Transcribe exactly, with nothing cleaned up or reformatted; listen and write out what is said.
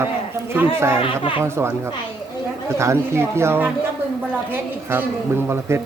ชุมแสงครับนครสวรรค์ครับ สถานที่เที่ยว ก็บึงบรเพชรอีก ครับ ที่หนึ่ง บึงบรเพชร.